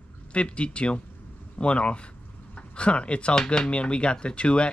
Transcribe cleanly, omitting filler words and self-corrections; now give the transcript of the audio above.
52. One off. Huh, it's all good, man. We got the 2X.